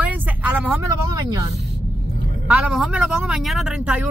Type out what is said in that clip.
A lo mejor me lo pongo mañana. A lo mejor me lo pongo mañana 31.